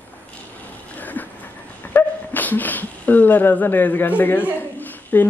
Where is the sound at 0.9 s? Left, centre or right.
Left.